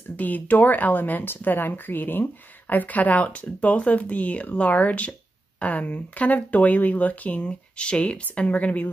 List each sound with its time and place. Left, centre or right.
0.1 s speech: left